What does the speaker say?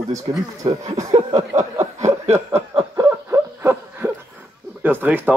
Das genügt. Erst recht.